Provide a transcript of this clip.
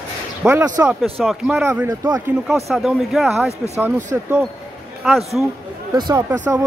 Olha só, pessoal, que maravilha. Eu tô aqui no calçadão Miguel Arraes, pessoal, no setor azul. Pessoal, peço a